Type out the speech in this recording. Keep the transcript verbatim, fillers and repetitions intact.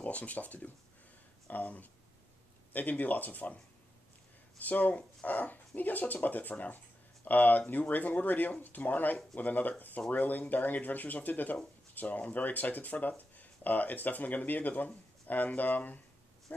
Awesome stuff to do. Um, it can be lots of fun. So, uh, I guess that's about it for now. Uh, new Ravenwood Radio tomorrow night with another thrilling Daring Adventures of the Ditto. So I'm very excited for that. Uh, it's definitely gonna be a good one. And, um,